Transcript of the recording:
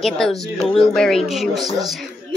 Get those blueberry juices.